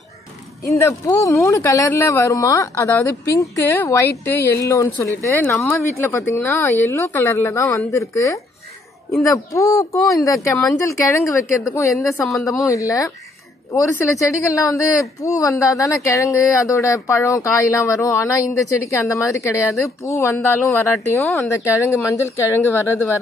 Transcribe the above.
இந்த பூ 3 கலர்ல வருமா, அதாவது பிங்க்கு, ஒயிட்டு, எல்லோன்னு சொல்லிட்டு. நம்ம வீட்டில் பார்த்தீங்கன்னா எல்லோ கலர்ல தான் வந்திருக்கு. இந்த பூவுக்கும் இந்த மஞ்சள் கிழங்கு வைக்கிறதுக்கும் எந்த சம்பந்தமும் இல்லை. ஒரு சில செடிகள்லாம் வந்து பூ வந்தால் தானே கிழங்கு அதோட பழம் காயெல்லாம் வரும். ஆனால் இந்த செடிக்கு அந்த மாதிரி கிடையாது. பூ வந்தாலும் வராட்டியும் அந்த கிழங்கு மஞ்சள் கிழங்கு வர்றது.